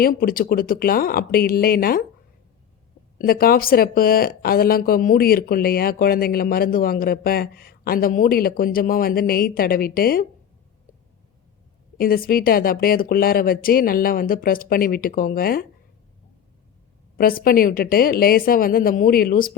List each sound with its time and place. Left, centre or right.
0.0 s speech: left
3.2 s speech: left
11.9 s speech: left
17.2 s speech: left